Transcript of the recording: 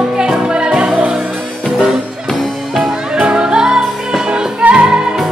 Que no fuera de amor, pero todo lo que busqué.